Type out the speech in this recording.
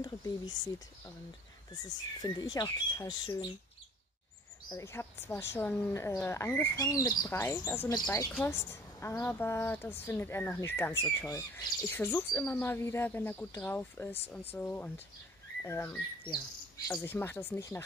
Babys sieht. Und das ist, finde ich, auch total schön. Also ich habe zwar schon angefangen mit Brei, also mit Beikost, aber das findet er noch nicht ganz so toll. Ich versuche es immer mal wieder, wenn er gut drauf ist und so. Und ja, also ich mache das nicht nach